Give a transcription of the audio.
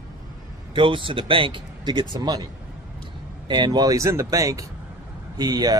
goes to the bank to get some money. And while he's in the bank, he